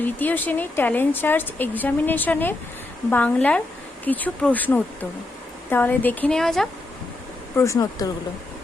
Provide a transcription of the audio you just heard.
দ্বিতীয় শ্রেণীর talent search এক্সামিনেশনের বাংলার কিছু প্রশ্ন উত্তর। তাহলে দেখে নেওয়া যাক প্রশ্ন উত্তরগুলো।